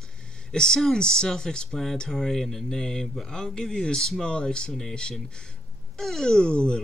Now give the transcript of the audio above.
It sounds self-explanatory in the name, but I'll give you a small explanation a little.